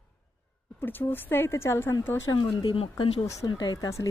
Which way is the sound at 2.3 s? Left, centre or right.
Left.